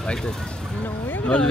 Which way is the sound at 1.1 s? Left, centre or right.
Left.